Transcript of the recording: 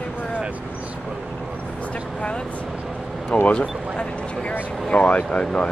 They were different pilots. Oh, was it? Did you hear? I didn't hear. Oh, I no, I